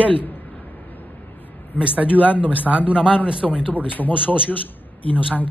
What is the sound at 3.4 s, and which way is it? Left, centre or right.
A man's voice, left.